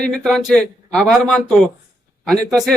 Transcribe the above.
मित्रांचे आभार मानतो आणि तसेच.